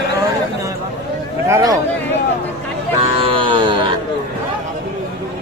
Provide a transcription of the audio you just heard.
18।